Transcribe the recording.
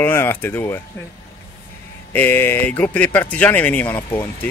Eravate due. Sì. E i gruppi dei partigiani venivano a Ponti?